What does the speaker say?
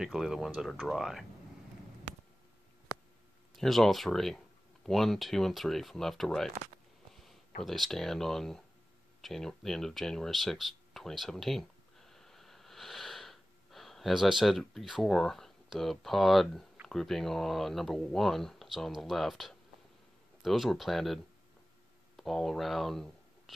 Particularly the ones that are dry. Here's all three, 1, 2, and 3 from left to right, where they stand on the end of January 6, 2017. As I said before, the pod grouping on number 1 is on the left. Those were planted all around